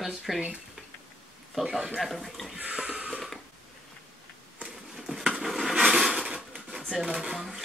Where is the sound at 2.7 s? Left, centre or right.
Right.